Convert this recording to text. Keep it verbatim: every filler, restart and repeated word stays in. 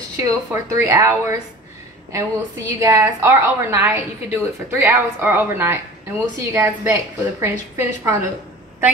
Chill for three hours, and we'll see you guys, or overnight. You could do it for three hours or overnight, and we'll see you guys back for the finished, finished product.